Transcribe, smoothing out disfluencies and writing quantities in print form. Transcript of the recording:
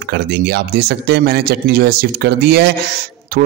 कर देंगे। आप देख सकते हैं मैंने चटनी जो है शिफ्ट कर दी है। थोड़ा।